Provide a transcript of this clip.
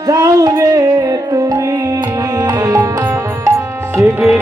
যাও রে তুমি।